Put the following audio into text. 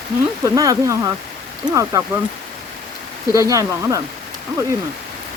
ฝนมาแล้วพี่น้องค่ะ กินข้าวจากฝน สิได้ย้ายหม่องแล้วแบบ มันบ่อิ่มอะ